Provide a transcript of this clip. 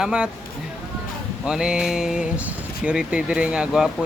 Salamat. Mo ni security dire nga gwapo.